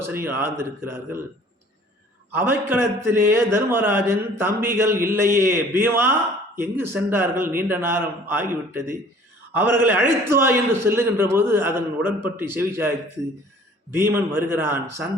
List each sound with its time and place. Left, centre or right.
0.0 s a man's voice: centre
2.3 s a man's voice: centre
13.9 s a man's voice: centre